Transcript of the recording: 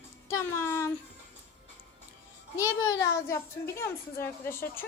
Tamam. Niye böyle az yaptım biliyor musunuz arkadaşlar? Çünkü